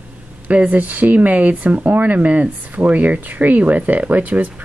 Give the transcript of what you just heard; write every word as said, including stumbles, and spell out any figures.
is that she made some ornaments for your tree with it, which was